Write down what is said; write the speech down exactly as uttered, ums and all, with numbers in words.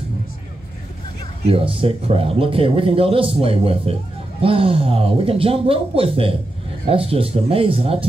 You're a sick crowd. Look here, we can go this way with it. Wow, we can jump rope with it. That's just amazing. I